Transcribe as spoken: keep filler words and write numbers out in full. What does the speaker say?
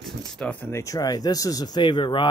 And stuff, and they try. This is a favorite rock.